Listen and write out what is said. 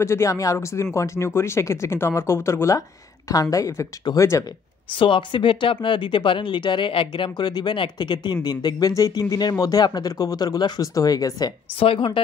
যদি আমি আরও কিছুদিন কন্টিনিউ করি সেক্ষেত্রে কিন্তু আমার কবুতরগুলা ঠান্ডায় এফেক্টেড হয়ে যাবে। সো অক্সিভেটটা আপনারা দিতে পারেন, লিটারে 1 গ্রাম করে দিবেন 1 থেকে 3 দিন। দেখবেন যে এই 3 দিনের মধ্যে আপনাদের কবুতরগুলো সুস্থ হয়ে গেছে। 6 ঘন্টার।